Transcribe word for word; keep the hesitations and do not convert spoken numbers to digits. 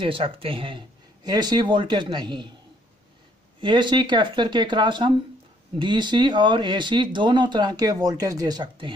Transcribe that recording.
दे सकते हैं, AC voltage नहीं। एसी कैपेसिटर के क्रॉस हम डीसी और एसी दोनों तरह के वोल्टेज दे सकते हैं।